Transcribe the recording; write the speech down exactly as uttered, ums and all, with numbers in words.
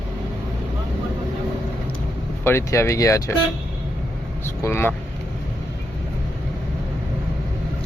ફરીથી આવી ગયા છે સ્કૂલમાં.